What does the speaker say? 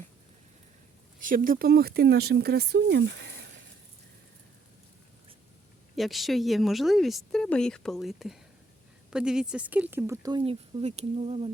Щоб допомогти нашим красуням, якщо є можливість, треба їх полити. Подивіться, скільки бутонів викинула вона.